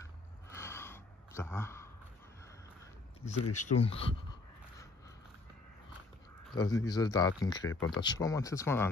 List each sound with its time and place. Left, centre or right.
0.6 s gasp: centre
2.4 s a sound: centre
3.5 s speech: centre
6.5 s speech: centre